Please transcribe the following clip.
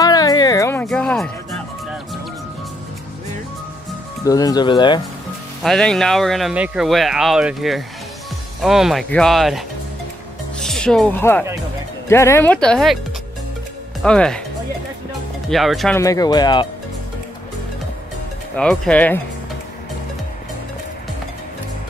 Out here. Oh my god. Building's over there. I think now we're gonna make our way out of here. Oh my god. So hot. Dead end, what the heck? Okay. Yeah, we're trying to make our way out. Okay.